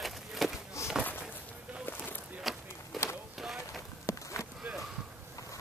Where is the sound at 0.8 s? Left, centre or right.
Left.